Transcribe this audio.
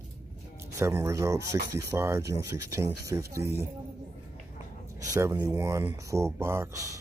7 results, 65, June 16th, 50, 71, full box.